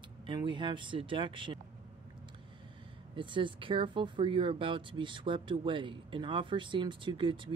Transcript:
And we have seduction. It says, careful, for you are about to be swept away. An offer seems too good to be